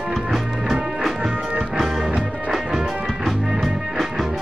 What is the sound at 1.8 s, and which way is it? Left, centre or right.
Music, centre.